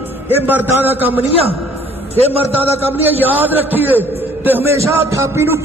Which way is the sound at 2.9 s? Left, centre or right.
Centre.